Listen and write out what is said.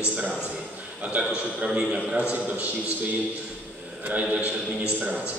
Адміністрації, а також управління праці Борщівської райдержадміністрації.